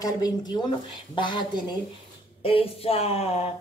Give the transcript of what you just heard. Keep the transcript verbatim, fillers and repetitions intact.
Hasta el veintiuno vas a tener esa...